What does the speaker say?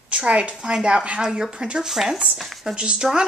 Try to find out how your printer prints. So just draw an